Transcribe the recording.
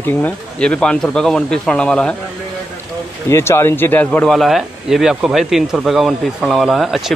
में, ये भी 500 रुपये का वन पीस पड़ने वाला है। ये 4 इंची डैशबोर्ड वाला है, ये भी आपको भाई 300 रुपये का वन पीस पड़ने वाला है। अच्छी।